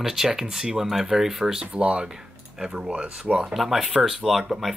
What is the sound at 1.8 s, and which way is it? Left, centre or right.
Speech, right.